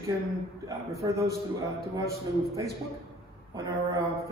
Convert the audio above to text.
You can refer those to us through Facebook on our